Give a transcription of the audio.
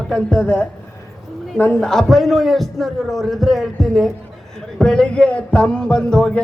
ಅಂತದೆ. ನನ್ನ ಅಪೈನೂ ಎಷ್ಟ್ನವ್ರು ಇವ್ರು, ಅವ್ರ ಇದ್ರೆ ಹೇಳ್ತೀನಿ. ಬೆಳಿಗ್ಗೆ ತಮ್ಮ ಬಂದು ಹೋಗಿ.